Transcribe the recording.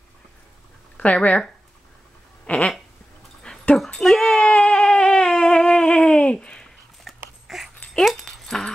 Claire Bear. Eh. Throw. Yay! Here.